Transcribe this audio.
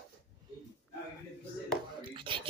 I can't.